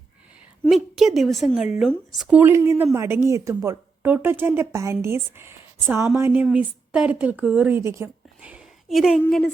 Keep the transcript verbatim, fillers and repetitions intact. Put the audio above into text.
മിക്ക ദിവസങ്ങളിലും സ്കൂളിൽ നിന്ന് മടങ്ങിയെത്തുമ്പോൾ ടോട്ടോച്ചാന്റെ പാൻറ്റീസ് സാമാന്യം വിസ്താരത്തിൽ കീറിയിരിക്കും. ഇതെങ്ങനെ?